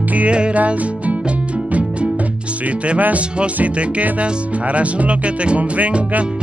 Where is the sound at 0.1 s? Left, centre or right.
Right.